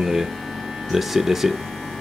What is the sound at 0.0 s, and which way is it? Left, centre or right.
Speech, centre.